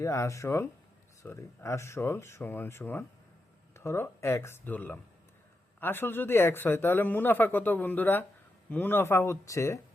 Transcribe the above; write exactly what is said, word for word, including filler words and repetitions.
আসল, সরি, আসল সমান সমান ধরো এক্স ধরলাম। আসল যদি এক্স হয়, তাহলে মুনাফা কত বন্ধুরা? মুনাফা হচ্ছে